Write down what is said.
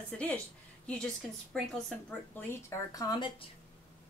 As it is, you just can sprinkle some bleach or Comet.